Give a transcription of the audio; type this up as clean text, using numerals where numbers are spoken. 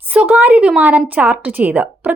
സ്വകാര്യ വിമാനം ചാർട്ടർ ചെയ്ത്.